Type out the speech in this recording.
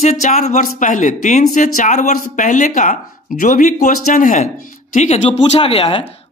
से 4 वर्ष पहले, 3 से 4 वर्ष पहले का जो भी क्वेश्चन है, ठीक है, जो पूछा गया है।